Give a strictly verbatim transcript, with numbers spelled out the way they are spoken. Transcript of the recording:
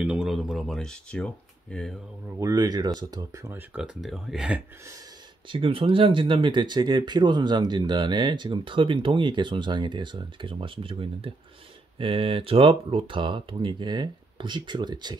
너무나 너무나 많으시지요. 예, 오늘 월요일이라서 더 피곤하실 것 같은데요. 예. 지금 손상 진단 및 대책의 피로 손상 진단에 지금 터빈 동위계 손상에 대해서 계속 말씀드리고 있는데, 예, 저압 로타 동위계 부식 피로 대책.